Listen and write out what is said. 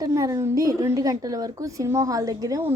1:30 నుండి 2 గంటల వరకు సినిమా హాల్ దగ్గరే.